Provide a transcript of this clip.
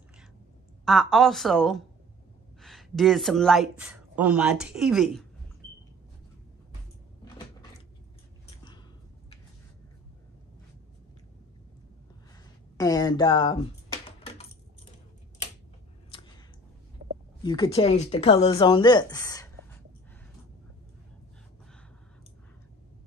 I also did some lights on my TV. And you could change the colors on this.